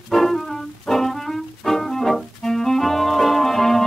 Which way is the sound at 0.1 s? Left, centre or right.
Centre.